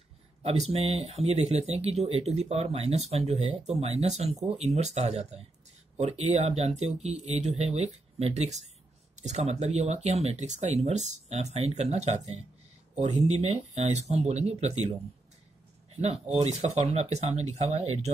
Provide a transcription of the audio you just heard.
अब इसमें हम ये देख लेते हैं कि जो a to the power -1 जो है, तो -1 को इन्वर्स कहा जाता है और a आप जानते हो कि a जो है वो एक मैट्रिक्स है। इसका मतलब ये हुआ कि हम मैट्रिक्स का इन्वर्स फाइंड करना चाहते हैं और हिंदी में इसको हम बोलेंगे प्रतिलोम, है ना। और इसका फॉर्मूला आपके सामने लिखा हुआ है।